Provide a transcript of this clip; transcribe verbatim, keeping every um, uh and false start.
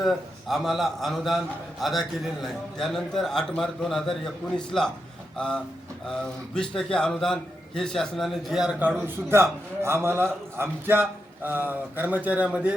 आम्हाला अनुदान अदा केलेलं नाही. त्यानंतर आठ मार्च दोन हजार एकोणीसला वीस टक्के अनुदान हे शासनाने जी आर काढूनसुद्धा आम्हाला आमच्या अ, कर्मचाऱ्यामध्ये.